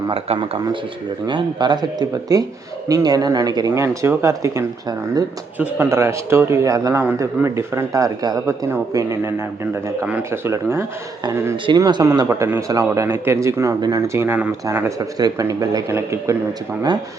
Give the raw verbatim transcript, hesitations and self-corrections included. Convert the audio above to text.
மறக்காமல் கமெண்ட்ஸில் சொல்லிடுங்க. அண்ட் பராசக்தி பற்றி நீங்கள் என்ன நினைக்கிறீங்க? அண்ட் சிவகார்த்திகேயன் சார் வந்து சூஸ் பண்ணுற ஸ்டோரி அதெல்லாம் வந்து எப்பவுமே டிஃப்ரெண்ட்டாக இருக்குது. அதை பற்றின ஒப்பீனியன் என்ன அப்படின்றத கமெண்ட்ஸில் சொல்லிடுங்க. அண்ட் சினிமா சம்மந்தப்பட்ட நியூஸ் எல்லாம் உடனே தெரிஞ்சுக்கணும் அப்படின்னு நினச்சிங்கன்னா நம்ம சேனலை சப்ஸ்கிரைப் பண்ணி பெல் ஐக்கனை கிளிக் பண்ணி வச்சுக்கோங்க.